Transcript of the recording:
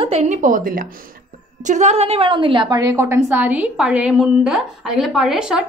തെന്നിപ്പോകത്തില്ല. ചുരിദാർ തന്നെ വേണമെന്നില്ല, പഴയ കോട്ടൺ സാരി, പഴയ മുണ്ട്, അല്ലെങ്കിൽ പഴയ ഷർട്ട്.